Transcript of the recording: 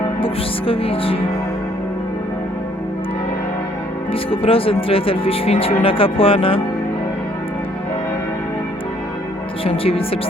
Bóg wszystko widzi. Biskup Rosentreter wyświęcił na kapłana w 1900.